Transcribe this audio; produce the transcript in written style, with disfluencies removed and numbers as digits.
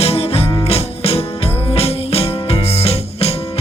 내 반가운 노래에 웃으며.